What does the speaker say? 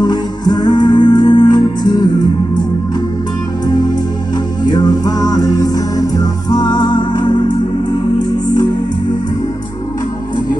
Return to your valleys and your farms. And